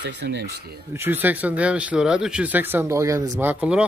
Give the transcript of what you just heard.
80 da ham ishlaydi. 380 da ham ishlayveradi. 380 da olganingiz ma'qulroq.